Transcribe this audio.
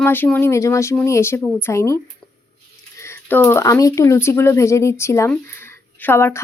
মাসিমণি মেজো মাসিমণি এসে পৌঁছায়নি। তো আমি একটু লুচিগুলো ভেজে দিচ্ছিলাম সবার।